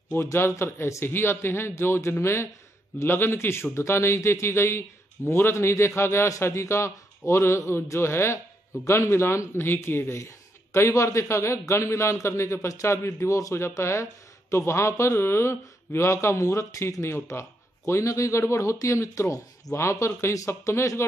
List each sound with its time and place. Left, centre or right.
0.1 s a man's voice: left